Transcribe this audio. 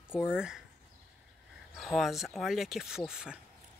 Cor rosa. Olha que fofa.